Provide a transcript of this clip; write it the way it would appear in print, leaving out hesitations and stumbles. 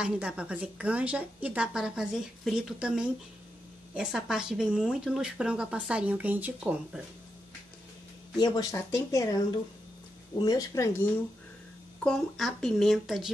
Dá para fazer canja e dá para fazer frito também. Essa parte vem muito nos frangos a passarinho que a gente compra. E eu vou estar temperando os meus franguinhos com a pimenta de